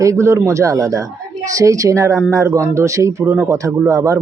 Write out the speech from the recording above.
এগুলোর মজা আলাদা। সেই চেনা রান্নার গন্ধ, সেই পুরনো কথাগুলো আবার।